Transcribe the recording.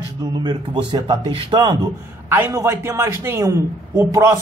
Do número que você está testando, aí não vai ter mais nenhum. O próximo.